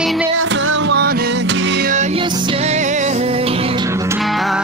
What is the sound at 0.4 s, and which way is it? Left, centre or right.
Music, right.